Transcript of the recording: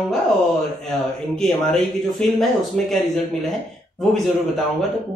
और इनकी MRI की जो फिल्म है उसमें क्या रिजल्ट मिला है वो भी जरूर बताऊंगा। तो।